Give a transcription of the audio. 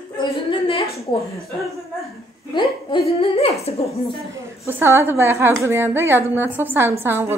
Özündən nə yaxşı qorxmursan? Özündən. Nə? Özündən nə yaxşı qorxmursan? Bu salatı bayaq hazırlayanda yadımdan çıxıb sarımsağı.